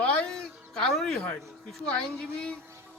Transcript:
জয় কারোরই হয়নি। কিছু আইনজীবী